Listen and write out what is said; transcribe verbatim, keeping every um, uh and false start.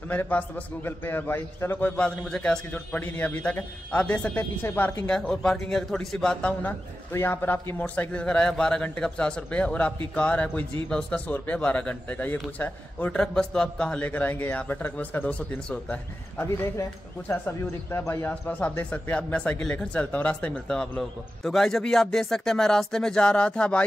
तो मेरे पास तो बस गूगल पे है भाई, चलो कोई बात नहीं, मुझे कैश की जरूरत पड़ी नहीं अभी तक। आप देख सकते हैं पीछे पार्किंग है, और पार्किंग की थोड़ी सी बात आऊँ ना तो यहाँ पर आपकी मोटरसाइकिल का किराया बारह घंटे का पचास रुपये है, और आपकी कार है कोई जीप है उसका सौ रुपये बारह घंटे का, ये कुछ है। और ट्रक बस तो आप कहाँ लेकर आएंगे, यहाँ पर ट्रक बस का दो सौ तीन सौ होता है। अभी देख रहे हैं कुछ ऐसा व्यू दिखता है भाई आसपास, आप देख सकते हैं। अब मैं साइकिल लेकर चलता हूँ, रास्ते मिलता हूँ आप लोगों को। तो गाइस अभी आप देख सकते हैं मैं रास्ते में जा रहा था भाई।